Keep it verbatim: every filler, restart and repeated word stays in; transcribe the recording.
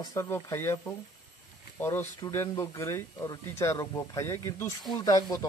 Master bo phaiya phung oro student bo kwrwi oro teacher rok bo phaiya kintu school tak bo.